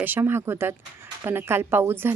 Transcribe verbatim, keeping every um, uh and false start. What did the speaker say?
अशा महाग होतात. पण काल पाऊस झाला.